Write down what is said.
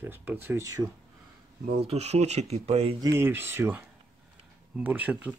Сейчас подсвечу болтушочек, и по идее все. Больше тут.